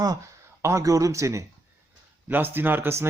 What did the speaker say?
Aha gördüm seni. Lastiğin arkasına.